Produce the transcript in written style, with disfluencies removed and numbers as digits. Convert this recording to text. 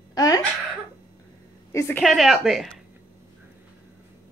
Eh? Is the cat out there?